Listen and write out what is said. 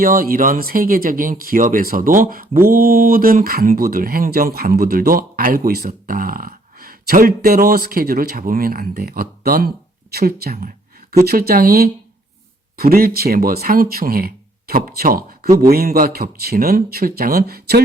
이런 세계적인 기업에서도 모든 간부들, 행정 간부들도 알고 있었다. 절대로 스케줄을 잡으면 안 돼. 어떤 출장을. 그 출장이 불일치해, 뭐 상충해, 겹쳐, 그 모임과 겹치는 출장은.